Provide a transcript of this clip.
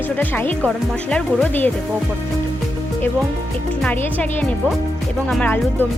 কিছুটা শাহি গরম মশলার গুঁড়ো দিয়ে দেবো ওপর থেকে এবং একটু নাড়িয়ে চাড়িয়ে নেব এবং আমার আলুর দমটা।